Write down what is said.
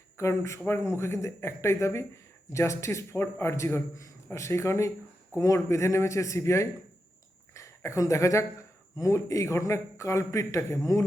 কারণ সবার মুখে কিন্তু একটাই দাবি, জাস্টিস ফর আরজিকর। আর সেই কারণেই কোমর বেঁধে নেমেছে সিবিআই। এখন দেখা যাক মূল এই ঘটনার কালপ্রিটটাকে, মূল।